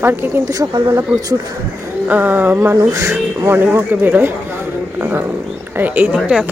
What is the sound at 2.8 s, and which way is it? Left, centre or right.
Speech, right.